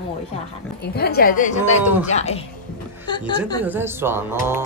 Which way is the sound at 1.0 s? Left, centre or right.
Left.